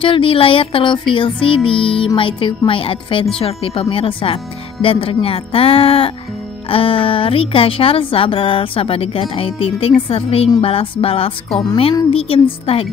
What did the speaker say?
Muncul di layar televisi di My Trip My Adventure di pemirsa. Dan ternyata Rika Syarsha bersama dengan Ayu Ting Ting sering balas-balas komen di Instagram.